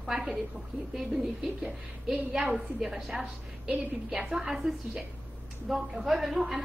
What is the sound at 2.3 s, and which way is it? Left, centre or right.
Speech, right.